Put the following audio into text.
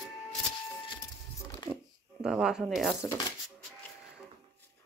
Da war schon die erste.